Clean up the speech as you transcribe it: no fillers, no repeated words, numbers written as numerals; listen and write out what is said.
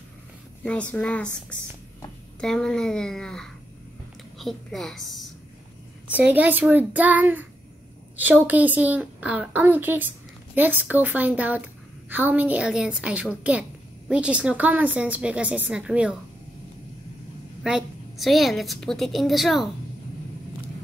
Nice masks. Diamond Head and Heatless. So guys, we're done showcasing our Omnitrix. Let's go find out how many aliens I should get, which is no common sense because it's not real. Right? So yeah, let's put it in the show.